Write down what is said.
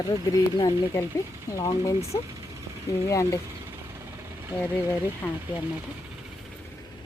Green అన్నీ కలిపి long beans ఇవి అండి. Very very happy అన్నమాట.